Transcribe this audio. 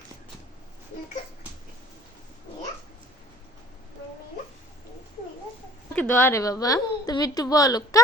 ধরে বাবা, তুমি একটু বলো।